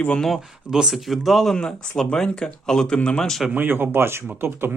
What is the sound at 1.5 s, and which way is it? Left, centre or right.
Speech, centre.